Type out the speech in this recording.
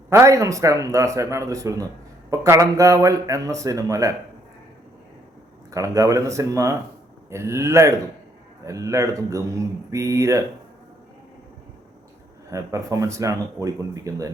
Hi നമസ്കാരം, ദാസേട്ടനാണ് തൃശ്ശൂരിൽ നിന്ന്. ഇപ്പോൾ കളങ്കാവൽ എന്ന സിനിമ അല്ലേ, കളങ്കാവൽ എന്ന സിനിമ എല്ലായിടത്തും ഗംഭീര പെർഫോമൻസിലാണ് ഓടിക്കൊണ്ടിരിക്കുന്നത്.